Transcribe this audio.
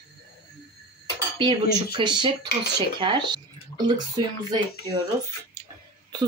1,5 kaşık toz şeker. Ilık suyumuzu ekliyoruz.